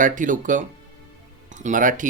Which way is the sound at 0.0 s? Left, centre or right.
Right.